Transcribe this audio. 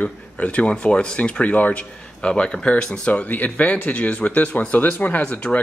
Or the 214. This thing's pretty large by comparison. So the advantages with this one, so this one has a direct